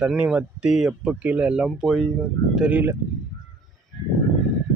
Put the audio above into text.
தண்ணி வற்றி எப்போ கீழே எல்லாம் போய் தெரியல.